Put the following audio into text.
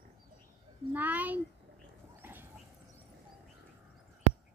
9.